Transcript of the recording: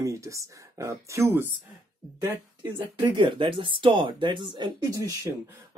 Gametes fuse. That is a trigger, that is a start, that is an ignition.